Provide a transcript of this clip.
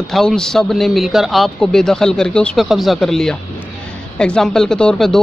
था, उन सब ने मिलकर आपको बेदखल करके उस पर कब्ज़ा कर लिया। एग्ज़ाम्पल के तौर पे दो।